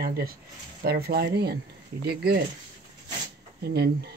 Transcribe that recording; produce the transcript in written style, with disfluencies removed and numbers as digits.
Now just butterfly it in. You did good. And then